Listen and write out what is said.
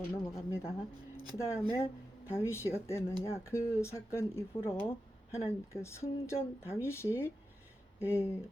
넘어갑니다. 그 다음에 다윗이 어땠느냐? 그 사건 이후로 하나님 그 성전 다윗이